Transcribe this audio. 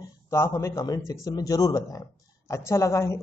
तो आप हमें कमेंट सेक्शन में ज़रूर बताएं। अच्छा लगा है।